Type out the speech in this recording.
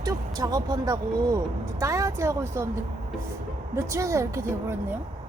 쭉 작업한다고 이제 따야지 하고 있었는데 며칠 새에 이렇게 돼버렸네요.